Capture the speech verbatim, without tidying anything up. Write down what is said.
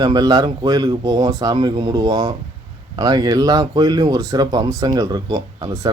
நம்ம எல்லாரும் கோயிலுக்கு போவோம், சாமி கும்பிடுவோம். ஆனால் எல்லா கோயில்லையும் ஒரு சிறப்பு அம்சங்கள் இருக்கும். அந்த சிறப்பு.